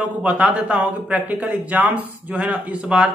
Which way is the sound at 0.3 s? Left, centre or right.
Centre.